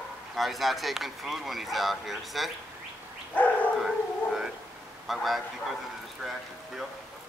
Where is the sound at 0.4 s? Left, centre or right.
Centre.